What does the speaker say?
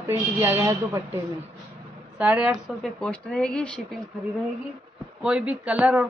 Print दिया गया है दुपट्टे में। 850 रुपये कॉस्ट रहेगी, शिपिंग फ्री रहेगी। कोई भी कलर और।